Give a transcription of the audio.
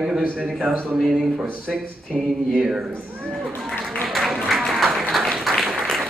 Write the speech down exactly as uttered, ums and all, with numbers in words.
Regular city council meeting for sixteen years.